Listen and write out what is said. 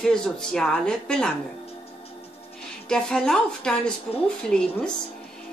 Für soziale Belange. Der Verlauf deines Berufslebens.